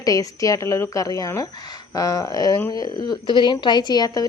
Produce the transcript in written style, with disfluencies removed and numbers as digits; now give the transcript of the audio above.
Tasty ആയിട്ടുള്ളൊരു കറിയാണ്. ഇതുവരെയും ട്രൈ ചെയ്യാത്തവർ.